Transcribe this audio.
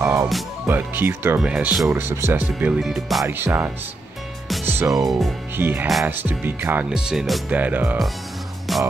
But Keith Thurman has showed a susceptibility to body shots, so he has to be cognizant of that.